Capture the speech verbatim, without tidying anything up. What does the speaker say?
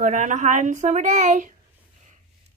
But on a hot summer day.